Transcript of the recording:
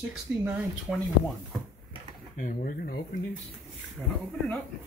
6921. And we're going to open these. Going to open it up.